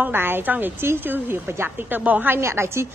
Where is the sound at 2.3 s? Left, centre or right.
Right.